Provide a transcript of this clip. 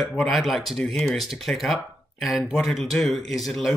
What I'd like to do here is to click up, and what it'll do is it'll